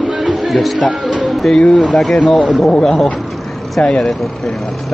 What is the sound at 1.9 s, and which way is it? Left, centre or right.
A man's voice, centre.